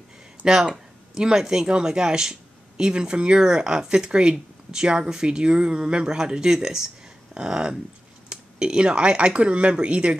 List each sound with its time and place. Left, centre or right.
0.5 s speech: centre